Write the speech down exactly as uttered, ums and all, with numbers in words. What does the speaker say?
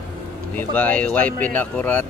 Di ba ay way pinakurat?